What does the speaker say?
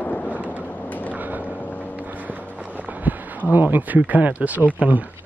Following through kind of this open